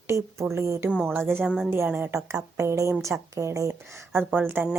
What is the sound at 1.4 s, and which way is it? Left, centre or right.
Speech, centre.